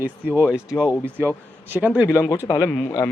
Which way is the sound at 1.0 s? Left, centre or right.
Right.